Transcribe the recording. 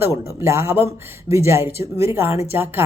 കൊണ്ടും ലാഭം വിചാരിച്ചും ഇവർ കാണിച്ച ആ